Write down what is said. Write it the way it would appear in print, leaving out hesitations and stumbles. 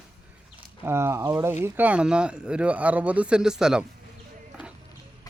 അവിടെ ഈ കാണുന്ന ഒരു 60 സെൻറ്റ് സ്ഥലം.